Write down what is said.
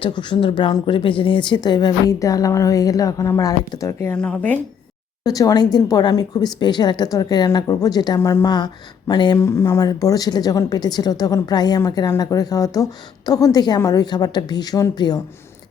খুব সুন্দর ব্রাউন করে ভেজে নিয়েছি। তো এভাবেই ডাল আমার হয়ে গেল। এখন আমার আরেকটা তরকারি রান্না হবে। হচ্ছে অনেক দিন পর আমি খুব স্পেশাল একটা তরকারি রান্না করব, যেটা আমার মা মানে আমার বড় ছেলে যখন পেটে ছিল তখন প্রায়ই আমাকে রান্না করে খাওয়াতো। তখন থেকে আমার ওই খাবারটা ভীষণ প্রিয়।